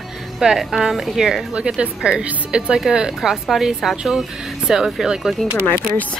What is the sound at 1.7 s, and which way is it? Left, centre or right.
Speech, right.